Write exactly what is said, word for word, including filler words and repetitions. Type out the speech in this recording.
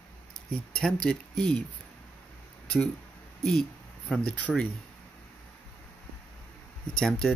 He tempted Eve to eat from the tree. He tempted